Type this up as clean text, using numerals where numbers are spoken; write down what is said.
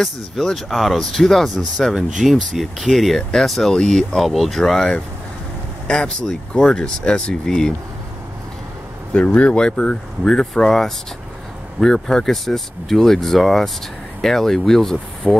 This is Village Auto's 2007 GMC Acadia SLE all-wheel drive. Absolutely gorgeous SUV. The rear wiper, rear defrost, rear park assist, dual exhaust, alloy wheels with four